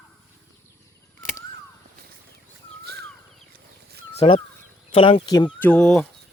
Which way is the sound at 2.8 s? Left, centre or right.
Right.